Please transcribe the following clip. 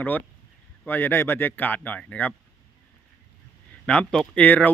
รถ ว่าจะได้บรรยากาศหน่อยนะครับ น้ำตกเอรา